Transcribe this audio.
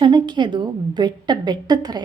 ಕ್ಷಣಕ್ಕೆ ಅದು ಬೆಟ್ಟ ಬೆಟ್ಟ ಥರ.